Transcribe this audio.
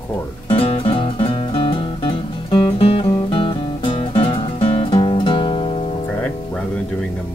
chord. Okay, rather than doing them